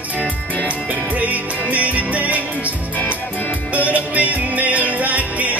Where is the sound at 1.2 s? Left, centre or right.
Right.